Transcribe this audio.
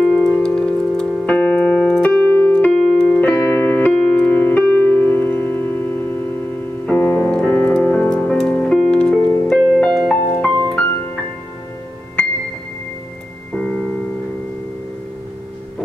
(no speech)